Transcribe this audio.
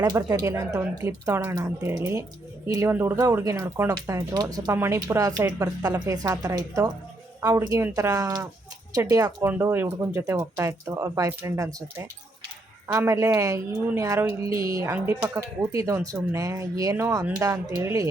ಮಳೆ ಬರ್ತಾ ಇದೆಯಲ್ಲ ಅಂತ ಒಂದು ಕ್ಲಿಪ್ ತೊಗೊಳ್ಳೋಣ ಅಂತೇಳಿ ಇಲ್ಲಿ ಒಂದು ಹುಡುಗ ಹುಡುಗಿ ನಡ್ಕೊಂಡು ಹೋಗ್ತಾಯಿದ್ರು. ಸ್ವಲ್ಪ ಮಣಿಪುರ ಸೈಡ್ ಬರುತ್ತಲ್ಲ ಫೇಸ್, ಆ ಥರ ಇತ್ತು. ಆ ಹುಡುಗಿ ಒಂಥರ ಚಡ್ಡಿ ಹಾಕ್ಕೊಂಡು ಈ ಹುಡುಗನ ಜೊತೆ ಹೋಗ್ತಾ ಇತ್ತು, ಅವ್ರ ಬಾಯ್ ಫ್ರೆಂಡ್ ಅನಿಸುತ್ತೆ. ಆಮೇಲೆ ಇವನು ಯಾರೋ ಇಲ್ಲಿ ಅಂಗಡಿ ಪಕ್ಕ ಕೂತಿದ್ದವನು ಸುಮ್ಮನೆ ಏನೋ ಅಂದ ಅಂತೇಳಿ.